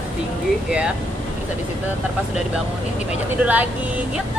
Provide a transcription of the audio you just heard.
Tinggi ya. Terus habis itu ntar pas sudah dibangunin di meja tidur lagi gitu.